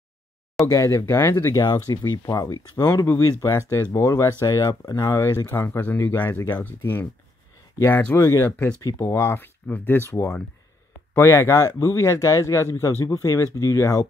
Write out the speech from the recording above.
Guys, if Guardians of the Galaxy 3 plot leaks. Film the movies, Blasters, Bold Red Side Up, annihilates and conquers the new Guardians of the Galaxy team. Yeah, it's really gonna piss people off with this one. But yeah, movie has Guardians of the Galaxy become super famous due to help.